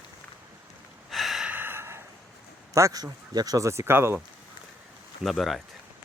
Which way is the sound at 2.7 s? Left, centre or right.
Right.